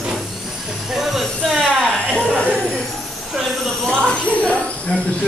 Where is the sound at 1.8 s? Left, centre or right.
Centre.